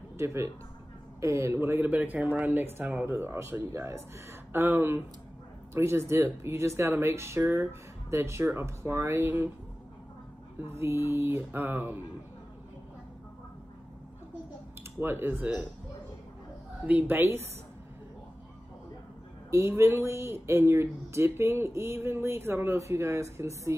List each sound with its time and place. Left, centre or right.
0.2 s speech: right
1.9 s speech: centre
10.6 s speech: right
14.8 s speech: right
16.8 s a woman's voice: centre
17.2 s speech: right
19.5 s speech: right